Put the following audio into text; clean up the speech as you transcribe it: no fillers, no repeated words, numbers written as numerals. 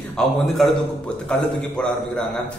அவங்க வந்து கல்லை தூக்கி போட ஆரம்பிக்கிறாங்க.